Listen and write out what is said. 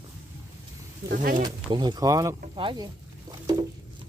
Cũng hơi khó lắm. Khó gì?